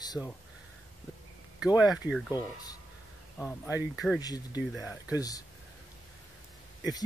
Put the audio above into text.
So go after your goals. I'd encourage you to do that, because if